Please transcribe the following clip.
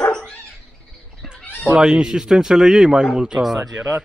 La insistențele ei mai mult. Exagerat.